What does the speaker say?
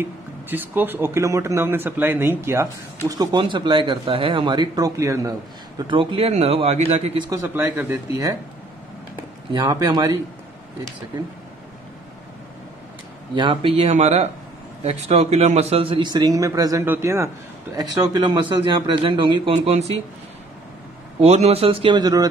जिसको ओक्यूलोमोटर नर्व ने सप्लाई नहीं किया उसको कौन सप्लाई करता है? हमारी ट्रोक्लियर नर्व। तो ट्रोक्लियर नर्व आगे जाके किसको सप्लाई कर देती है? यहाँ पे हमारी, एक सेकेंड, यहाँ पे ये हमारा extra ocular muscles इस रिंग में प्रेजेंट होती है ना, तो extra ocular muscles यहाँ प्रेजेंट होंगी। कौन कौन सी? और मसल्स की हमें जरूरत।